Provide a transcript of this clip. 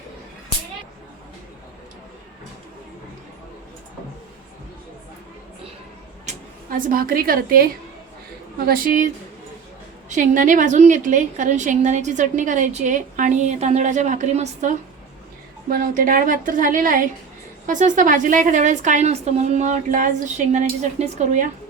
आज भाकरी करते. मग अशी शेंगदाणे भाजून घेतले, कारण शेंगदाण्याची चटणी करायची आहे आणि तांदळाच्या भाकरी मस्त बनवते. डाळ भात तर झालेला आहे. कसं असतं, भाजीला एखाद्या वेळेस काय नसतं, म्हणून मग म्हटलं आज शेंगदाण्याची चटणीच करूया.